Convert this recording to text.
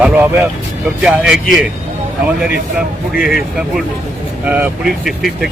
ভালোভাবে সবচেয়ে এগিয়ে আমাদের ইসলামপুর পুলিশ ডিস্ট্রিক্ট থেকে।